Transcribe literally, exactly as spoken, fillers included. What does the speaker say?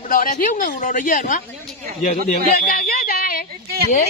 Đồ này thiếu ngừ đồ để về nữa. Giờ tôi điện. Giờ giờ giờ giờ.